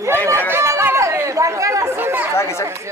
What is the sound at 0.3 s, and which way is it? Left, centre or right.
Chatter, right.